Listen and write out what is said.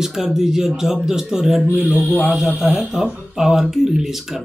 कर दीजिए। जब दोस्तों Redmi लोगो आ जाता है तब पावर की रिलीज कर।